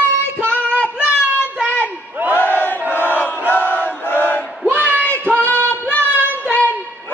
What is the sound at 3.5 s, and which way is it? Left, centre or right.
Chant, left.